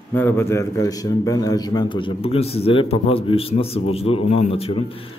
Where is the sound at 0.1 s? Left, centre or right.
Centre.